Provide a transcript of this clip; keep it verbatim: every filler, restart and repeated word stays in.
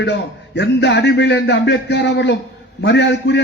எந்த அடிமையில் எந்த அம்பேத்கர் அவர்களும் மரியாதைக்குரிய.